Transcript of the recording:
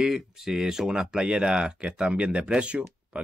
Si son unas playeras que están bien de precio, para